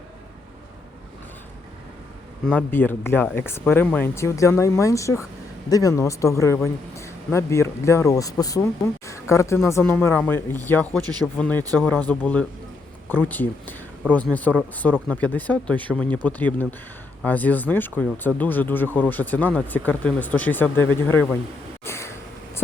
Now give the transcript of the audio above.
Набір для експериментів для найменших 90 гривень. Набір для розпису. Картина за номерами. Я хочу, щоб вони цього разу були круті. Розмір 40 на 50, той, що мені потрібен. А зі знижкою це дуже-дуже хороша ціна на ці картини 169 гривень.